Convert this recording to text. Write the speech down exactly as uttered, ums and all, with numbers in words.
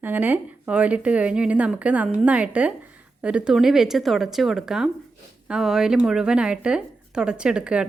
അങ്ങനെ ഓയിലിട്ട് കഴിഞ്ഞു. ഇനി നമുക്ക് നന്നായിട്ട് ഒരു തുണി വെച്ച് തുടച്ച് കൊടുക്കാം. ആ ഓയിൽ മുഴുവനായിട്ട് തുടച്ചെടുക്കുക.